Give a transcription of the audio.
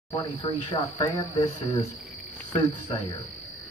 23 shot fan, this is Soothsayer.